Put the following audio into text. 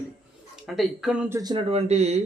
అంటే ఇక్కడ నుంచి వచ్చినటువంటి.